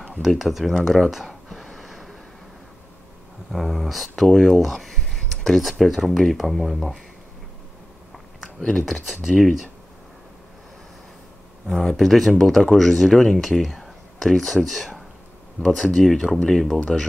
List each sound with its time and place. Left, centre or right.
0.2 s a sound: centre
3.5 s speech: centre
8.7 s speech: centre
11.6 s speech: centre